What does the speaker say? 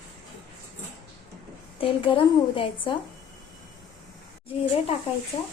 तेल गरम होऊ द्यायचं. जिरे टाकायचं.